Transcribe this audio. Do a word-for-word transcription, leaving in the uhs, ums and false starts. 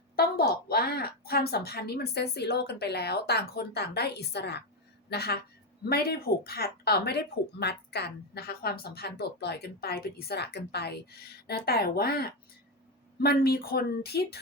ต้องบอกว่าความสัมพันธ์นี้มัน set zero กันไปแล้ว ต่างคนต่างได้อิสระนะคะ ไม่ได้ผูกพัดเอ่อไม่ได้ผูกมัดกันนะคะ ความสัมพันธ์ปลดปล่อยกันไปเป็นอิสระกันไปนะแต่ว่า มันมีคนที่